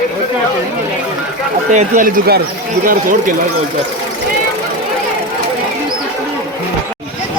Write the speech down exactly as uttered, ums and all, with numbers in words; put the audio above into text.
आता यांची झाली जुगार, जुगार सोड केला बोलतो.